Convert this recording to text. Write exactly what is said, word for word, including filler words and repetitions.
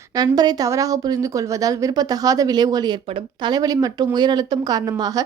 நண்பரை தவறாக புரிந்து கொள்வதால் விரும்பத்தகாத விளைவுகள் ஏற்படும். தலைவலி மற்றும் உயர் அழுத்தம் காரணமாக.